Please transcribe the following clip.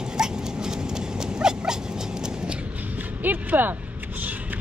1分。